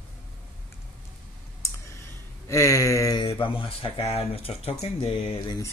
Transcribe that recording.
Vamos a sacar nuestros tokens de.